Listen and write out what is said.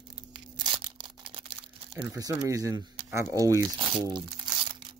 And for some reason, I've always pulled.